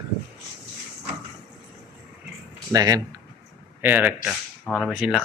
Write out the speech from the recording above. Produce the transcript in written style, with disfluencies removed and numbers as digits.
দেখেন, এই আর একটা আমার মেশিন।